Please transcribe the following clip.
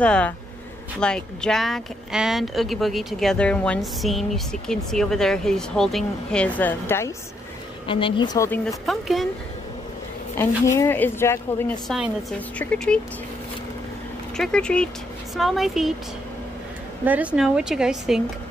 Like Jack and Oogie Boogie together in one scene. You can see over there he's holding his dice, and then he's holding this pumpkin. And here is Jack holding a sign that says trick or treat, trick or treat, smell my feet. Let us know what you guys think.